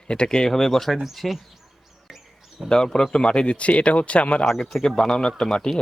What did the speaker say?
এটাকে এভাবে বসাই দিচ্ছি, দেওয়ার পর একটু মাটি দিচ্ছি। এটা হচ্ছে আমার আগে থেকে বানানো একটা মাটি।